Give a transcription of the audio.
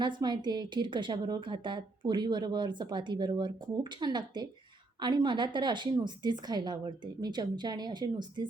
माहिती आहे खीर कशाबरोबर खातात, पुरीबरोबर, चपातीबरोबर खूप छान लागते. आणि मला तर अशी नुसतीच खायला आवडते. मी चमच्याने अशी नुसतीच.